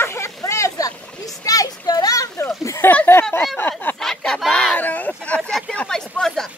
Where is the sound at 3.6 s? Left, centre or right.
Left.